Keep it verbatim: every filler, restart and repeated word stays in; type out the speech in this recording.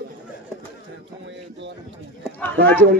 Rajan.